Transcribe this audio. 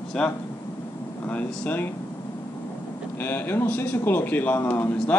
Certo? Análise de sangue. Eu não sei se eu coloquei lá no slide.